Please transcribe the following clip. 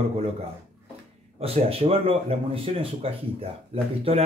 Colocado. O sea, llevarlo la munición en su cajita, la pistola.